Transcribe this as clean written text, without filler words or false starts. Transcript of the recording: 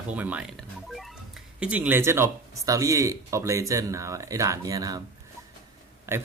พวกใหม่ๆนะครับ ที่จริง Legend of Story of Legend นะไอ้ด่านเนี้ยนะครับ ไอ้